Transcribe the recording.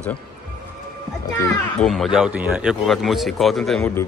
છે. બાકી બહુ મજા આવતી અહીંયા. એક વખત હું શીખવા આવતો ને તો હું.